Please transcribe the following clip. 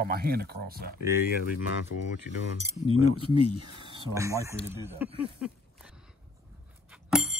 My hand across that. Yeah, you gotta be mindful of what you're doing. You know it's me, so I'm likely to do that.